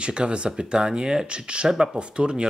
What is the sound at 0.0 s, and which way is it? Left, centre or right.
Speech, right.